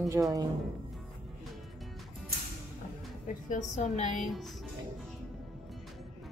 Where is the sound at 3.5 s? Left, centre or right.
Left.